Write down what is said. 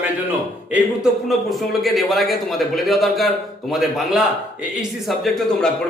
জন্য এই গুরুত্বপূর্ণ প্রশ্নগুলোকে দেওয়ার আগে তোমাদের বলে দেওয়া দরকার, তোমাদের বাংলা এইচসি সাবজেক্টে তোমরা।